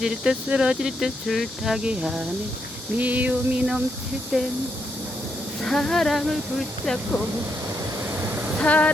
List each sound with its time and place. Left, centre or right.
0.0 s speech: centre
3.0 s a sound: centre
4.3 s speech: centre
5.6 s speech: centre
8.5 s vehicle: centre